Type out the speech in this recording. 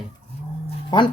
Pan.